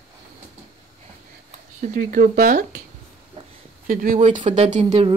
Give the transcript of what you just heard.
Should we go back? Should we wait for Daddy in the room?